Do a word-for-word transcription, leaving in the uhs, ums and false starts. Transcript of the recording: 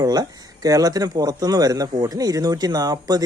ഉള്ള കേരളത്തിന് പുറത്തുനിന്ന് വരുന്ന പോട്ടിന് ഇരുന്നൂറ്റി നാൽപ്പത്.